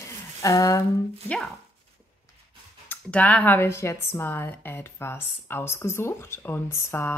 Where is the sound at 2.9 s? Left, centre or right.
Centre.